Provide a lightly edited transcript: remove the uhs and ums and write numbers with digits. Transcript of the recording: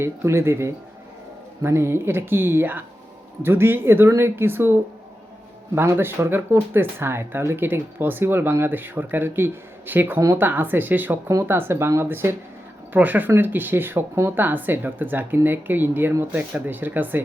তুলে দেবে। মানে এটা কি যদি এ ধরনের কিছু বাংলাদেশ সরকার করতে চায়, তাহলে কি এটা কি পসিবল? বাংলাদেশ সরকারের কি সে ক্ষমতা আছে, সে সক্ষমতা আছে? বাংলাদেশের প্রশাসনের কি সে সক্ষমতা আছে ডক্টর জাকির নায়েককে ইন্ডিয়ার মতো একটা দেশের কাছে?